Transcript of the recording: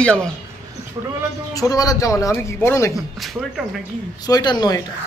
জামা ছোটবেলার জামা না, আমি কি বড় নাকি? সোয়েটার নাকি? সোয়েটার নয় এটা।